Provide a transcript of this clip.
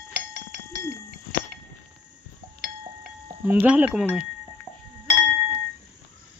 झालं का मम्मी?